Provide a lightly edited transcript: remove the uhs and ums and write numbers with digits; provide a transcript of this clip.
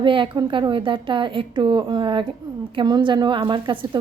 তবে এখনকার ওয়েদারটা একটু কেমন যেন আমার কাছে তো।